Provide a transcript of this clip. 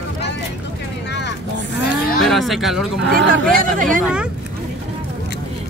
Pero hace calor como... Sin tortilla no se llena.